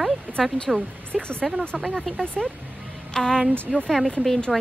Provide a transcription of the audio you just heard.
It's open till 6 or 7 or something, I think they said. And your family can be enjoying